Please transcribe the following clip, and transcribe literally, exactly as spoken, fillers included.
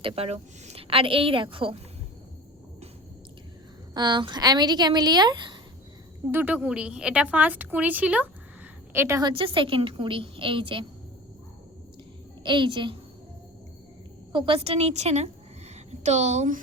পারো। আর এই দেখো আমেরি ক্যামেলিয়ার দুটো কুঁড়ি, এটা ফার্স্ট কুঁড়ি ছিল, এটা হচ্ছে সেকেন্ড কুঁড়ি। এই যে এই যে ফোকাসটা নিচ্ছে না তো।